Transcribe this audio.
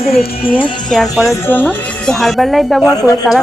Experience share করার জন্য যে হার্বাল লাইফ ব্যবহার করে তারা।